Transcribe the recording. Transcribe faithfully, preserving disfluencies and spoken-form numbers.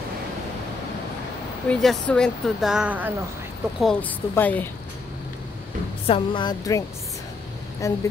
We just went to the ano to Coles to buy some uh, drinks and.